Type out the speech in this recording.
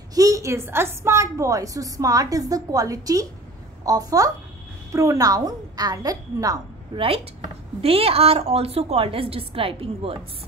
He is a smart boy. So smart is the quality of a pronoun and a noun, right? They are also called as describing words.